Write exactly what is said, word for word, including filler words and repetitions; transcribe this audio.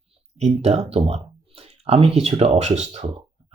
ইনতা তোমার। আমি কিছুটা অসুস্থ।